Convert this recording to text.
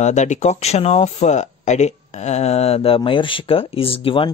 The decoction of the Mayur Shikha is given